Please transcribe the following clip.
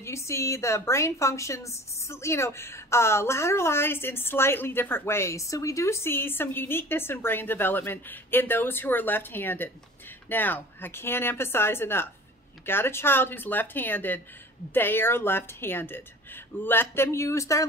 You see the brain functions, you know, lateralized in slightly different ways. So we do see some uniqueness in brain development in those who are left-handed. Now, I can't emphasize enough. You've got a child who's left-handed, they are left-handed. Let them use their